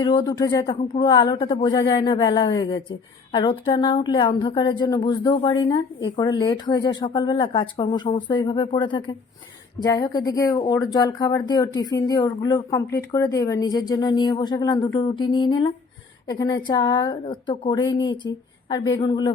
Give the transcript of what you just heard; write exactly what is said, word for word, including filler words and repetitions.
রোদ উঠে যায় তখন পুরো আলোটা তো বোঝা যায় না বেলা হয়ে গেছে, আর রোদটা না উঠলে অন্ধকারের জন্য বুঝতেও পারি না, এ করে লেট হয়ে যায় সকালবেলা, কাজকর্ম সমস্ত এইভাবে পড়ে থাকে। যাই হোক, এদিকে ওর জলখাবার দিয়ে ওর টিফিন দিয়ে ওরগুলো কমপ্লিট করে দিয়ে এবার নিজের জন্য নিয়ে বসে গেলাম, দুটো রুটি নিয়ে নিলাম। এখানে চা তো করেই নিয়েছি, আর বেগুনগুলো।